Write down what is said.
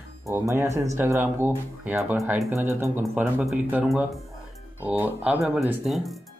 और मैं यहाँ से इंस्टाग्राम को यहाँ पर हाइड करना चाहता हूँ, कन्फर्म पर क्लिक करूँगा और आप यहाँ पर देखते हैं।